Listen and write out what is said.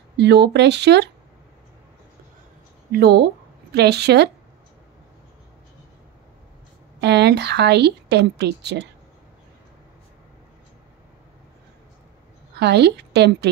Low pressure and high temperature.